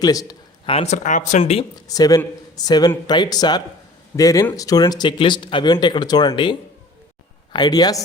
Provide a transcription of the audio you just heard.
List? Answer option D, 7. 7 traits are there in students check list. అవి ఏంటో ఇక్కడ చూడండి. ఐడియాస్.